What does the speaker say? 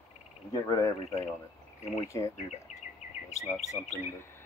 and get rid of everything on it, and we can't do that. It's not something that